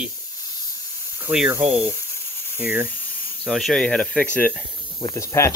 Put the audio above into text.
Clear hole here. So I'll show you how to fix it with this patch.